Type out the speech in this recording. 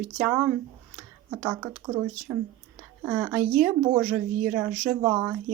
Отак от, коротше. А є Божа віра, жива.